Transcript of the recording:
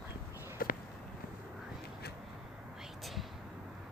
Wait.